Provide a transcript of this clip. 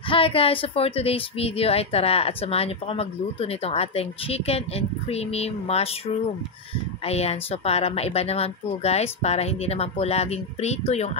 Hi guys! So for today's video ay tara at samahan niyo po ako magluto nitong ating chicken and creamy mushroom. Ayan, so para maiba naman po guys, para hindi naman po laging prito yung